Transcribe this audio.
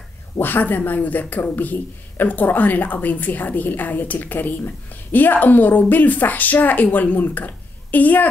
وهذا ما يذكر به القرآن العظيم في هذه الآية الكريمة، يأمر بالفحشاء والمنكر. إياك.